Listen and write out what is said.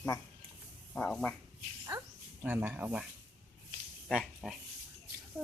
มา มาออกมา มา มา ออกมา ไป ไป